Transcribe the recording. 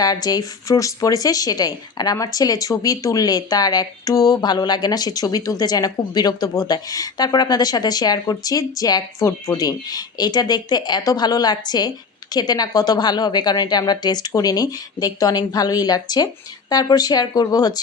তার যেই ফ্রুটস পড়েছে সেটাই। আর আমার ছেলে ছবি তুললে তার একটুও ভালো লাগে না, সে ছবি তুলতে চায় না, খুব বিরক্ত বোধ হয়। তারপর আপনাদের সাথে শেয়ার করছি Jack fruit pudding. এটা দেখতে এত ভালো লাগছে, খেতে না কত ভালো হবে, কারণ এটা আমরা টেস্ট করিনি, দেখতে অনেক ভালোই লাগছে। তারপর শেয়ার করব হচ্ছে।